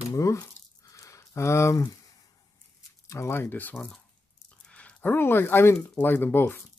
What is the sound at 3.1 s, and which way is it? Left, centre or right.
Speech, left.